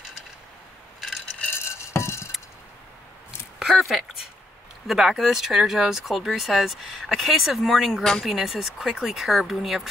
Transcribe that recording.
Perfect. The back of this Trader Joe's cold brew says, a case of morning grumpiness is quickly curbed when you have